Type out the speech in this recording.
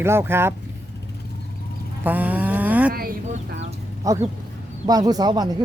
อีกรอบครับ ปาด เอาคือ บ้านผู้สาวบ้านนี่คือ